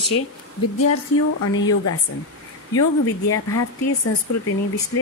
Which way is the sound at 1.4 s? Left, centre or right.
Left.